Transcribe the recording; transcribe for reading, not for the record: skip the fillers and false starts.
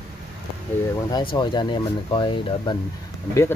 Thì Quang Thái soi cho anh em mình coi để mình biết.